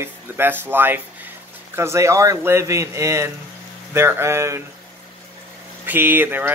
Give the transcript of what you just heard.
The best life, because they are living in their own pee and their